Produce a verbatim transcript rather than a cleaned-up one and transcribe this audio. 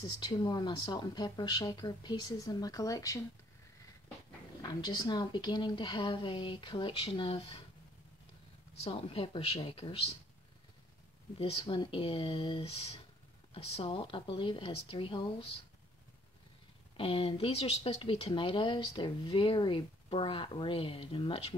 This is two more of my salt and pepper shaker pieces in my collection. I'm just now beginning to have a collection of salt and pepper shakers. This one is a salt, I believe it has three holes. And these are supposed to be tomatoes. They're very bright red and much more.